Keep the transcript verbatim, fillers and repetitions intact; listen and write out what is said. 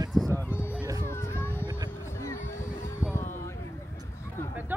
But